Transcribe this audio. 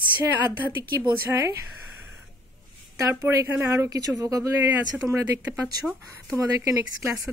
আধ্যাত্মিকই বোঝায়। তারপর এখানে আরো কিছু ভোকাবুলারি আছে, তোমরা দেখতে পাচ্ছ। তোমাদেরকে নেক্সট ক্লাসে।